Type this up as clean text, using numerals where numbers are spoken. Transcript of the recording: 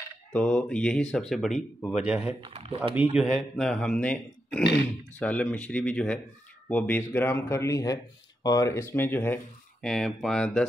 तो यही सबसे बड़ी वजह है। तो अभी जो है हमने सालम मिश्री भी जो है वो 20 ग्राम कर ली है और इसमें जो है 10।